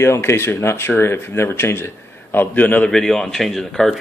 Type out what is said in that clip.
In case you're not sure, if you've never changed it, I'll do another video on changing the cartridge.